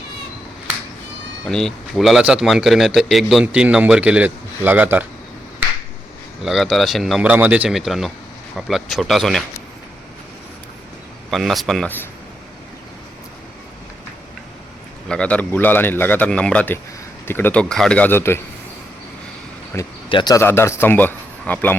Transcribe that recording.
आणि गुलालाचाच मानकरी नाही तर 1, 2, 3 नंबर केलेले आहेत लगातार लगातार असे नंबरामध्येच आहे मित्रांनो आपला छोटा सोन्या. 50-50 लगातार गुलाल आणि लगातार नंबरात आहे. तिकडं तो घाट गाजवतोय आणि त्याचाच आधारस्तंभ आपला.